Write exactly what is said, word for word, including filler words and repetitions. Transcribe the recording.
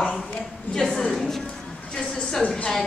就是就是盛开。